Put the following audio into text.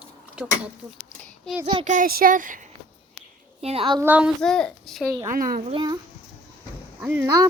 Çok tatlı. Evet arkadaşlar. Yani Allah'ımızı şey ana buraya. Anne ne.